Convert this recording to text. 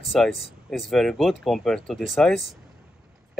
Size is very good compared to the size.